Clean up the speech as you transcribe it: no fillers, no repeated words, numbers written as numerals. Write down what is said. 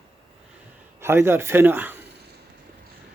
Haydar fena.